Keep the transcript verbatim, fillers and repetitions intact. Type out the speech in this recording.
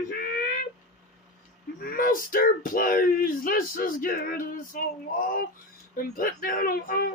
Mustard, please. Let's just get rid of this whole wall and put down a wall.